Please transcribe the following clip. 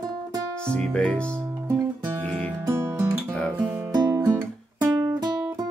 C bass, E, F.